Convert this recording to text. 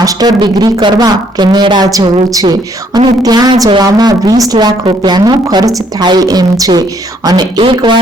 Master degree કરવા Canada જવું છે અને ત્યાં જવામાં 20 લાખ રૂપિયાનો ખર્ચ થાય એમ છે અને એકવાર.